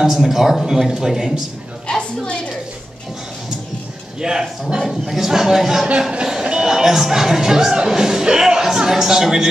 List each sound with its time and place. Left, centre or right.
0.0 s speech: centre
1.9 s a sound: left
4.2 s speech: centre
4.7 s speech: centre